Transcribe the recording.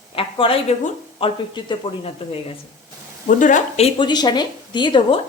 এক কড়াই বেগুন অল্প একটুতে পরিণত হয়ে গেছে। বন্ধুরা, এই পজিশানে দিয়ে দেবো।